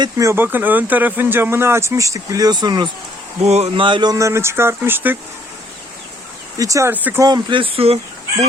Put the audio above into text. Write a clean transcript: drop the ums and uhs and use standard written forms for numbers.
Etmiyor. Bakın ön tarafın camını açmıştık biliyorsunuz. Bu naylonlarını çıkartmıştık. İçerisi komple su.